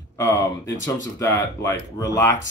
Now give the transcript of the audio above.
In terms of that, like, relaxed.